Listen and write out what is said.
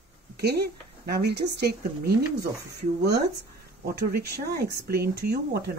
Okay, now we'll just take the meanings of a few words. Auto rickshaw, I explained to you what an